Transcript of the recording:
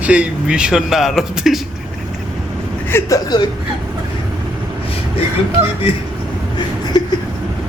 সেই মিশন না আরব দেশ। তাকাও, এগুলো কি দিয়ে?